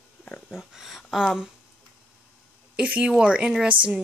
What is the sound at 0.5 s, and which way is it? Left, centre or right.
Speech, centre.